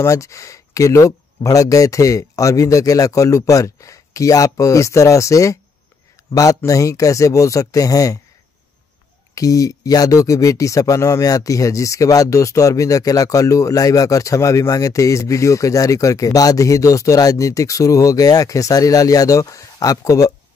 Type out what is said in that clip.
समाज के लोग भड़क गए थे अरविंद अकेला कल्लू पर कि आप इस तरह से बात नहीं कैसे बोल सकते हैं कि यादव की बेटी सपनवा में आती है। जिसके बाद दोस्तों अरविंद अकेला कल्लू लाइव आकर क्षमा भी मांगे थे इस वीडियो के जारी करके। बाद ही दोस्तों राजनीतिक शुरू हो गया। खेसारी लाल यादव आपको।